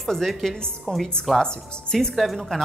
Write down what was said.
Fazer aqueles convites clássicos. Se inscreve no canal.